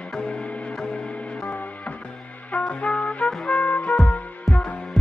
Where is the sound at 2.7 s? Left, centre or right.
Left.